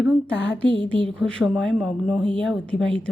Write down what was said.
এবং তাহাতেই দীর্ঘ সময় মগ্ন হইয়া অতিবাহিত।